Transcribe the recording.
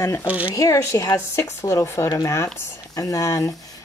And over here she has 6 little photo mats, and then